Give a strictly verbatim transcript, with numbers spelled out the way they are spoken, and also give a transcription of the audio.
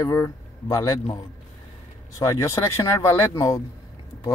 Valet Mode. So, al yo seleccionar Valet Mode, puedo